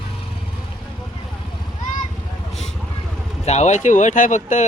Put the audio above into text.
जावायचे वट आहे फक्त.